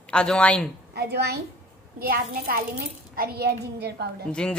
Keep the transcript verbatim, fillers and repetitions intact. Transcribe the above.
अजवाइन। अजवाइन, ये आपने काली मिर्च और ये है ginger powder. Ginger.